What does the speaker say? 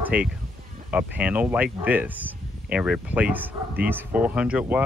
Take a panel like this and replace these 400 watt.